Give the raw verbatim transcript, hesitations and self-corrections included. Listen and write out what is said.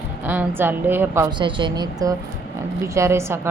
चालले ह्या पावसाच्याने. तर बिचारे सकाळ.